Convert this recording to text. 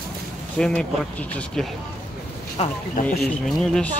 Цены практически не изменились.